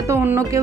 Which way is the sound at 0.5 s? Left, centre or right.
Right.